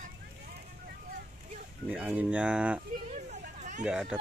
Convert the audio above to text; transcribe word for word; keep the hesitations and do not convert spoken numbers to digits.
Ini anginnya nggak ada.